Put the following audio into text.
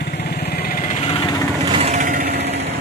(no speech)